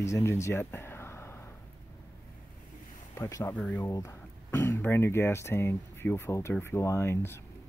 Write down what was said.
These engines yet. Pipe's not very old. Brand new gas tank, fuel filter, fuel lines.